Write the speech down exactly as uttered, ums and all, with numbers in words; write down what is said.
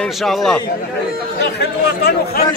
ان شاء الله. داخل الوطن وخارج.